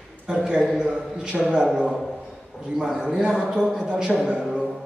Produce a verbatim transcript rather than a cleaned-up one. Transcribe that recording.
Perché il, il cervello rimane allenato e dal cervello.